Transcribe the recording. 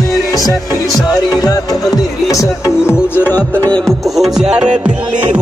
मेरी से तेरी सारी रात अंधेरी से, तू रोज रात ने बुक हो जा रे दिल्ली।